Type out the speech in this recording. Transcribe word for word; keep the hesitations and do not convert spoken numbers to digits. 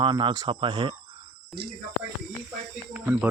नाग सापा है।